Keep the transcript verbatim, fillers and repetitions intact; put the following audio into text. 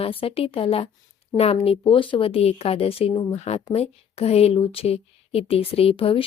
ષટ્તિલા નામની પોષવદી એકાદશીનું મહાત્મય કહેલું છે. ઇતિ શ્રી ભવિષ્ય.